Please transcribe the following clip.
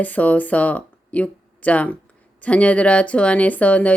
에베소서 6장. 자녀들아, 주 안에서.